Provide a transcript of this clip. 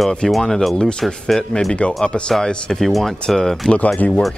So if you wanted a looser fit, maybe go up a size. If you want to look like you work